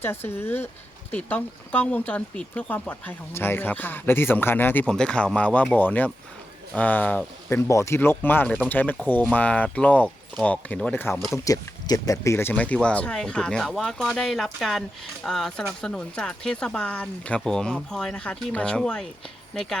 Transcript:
จะซื้อติดต้องกล้องวงจรปิดเพื่อความปลอดภัยของโรงเรียน ใช่ครับ ด้วยค่ะ และที่สำคัญนะที่ผมได้ข่าวมาว่าบ่อเนี่ย เป็นบ่อที่รกมากเนี่ยต้องใช้แมคโครมาลอกออกเห็นว่าได้ข่าวมาต้อง7-8 ปีเลยใช่ไหมที่ว่า ใช่ ตรงจุดเนี้ย ค่ะแต่ว่าก็ได้รับการ สนับสนุนจากเทศบาล ครับผม บ่อพลอยนะคะที่มา ครับ ช่วยในการ